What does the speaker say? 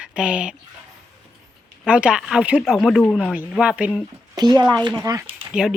แต่ เราจะเอาชุดออกมาดูหน่อยว่าเป็นสีอะไรนะคะ เดี๋ยว